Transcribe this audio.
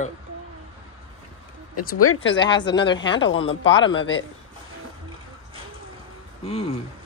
It's weird because it has another handle on the bottom of it.